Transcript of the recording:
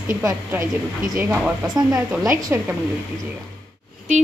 एक बार ट्राई ज़रूर कीजिएगा और पसंद आए तो like share comment जरूर कीजिएगा। 3।